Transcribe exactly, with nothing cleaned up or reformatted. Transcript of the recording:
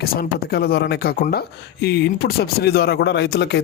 కిసాన్ పథకాల ద్వారానే కాకుండా ఈ ఇన్పుట్ సబ్సిడీ ద్వారా కూడా రైతులకైతే.